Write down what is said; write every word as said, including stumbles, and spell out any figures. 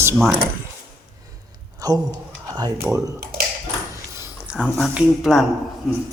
My oh, eyeball. Ang aking plan. Hmm.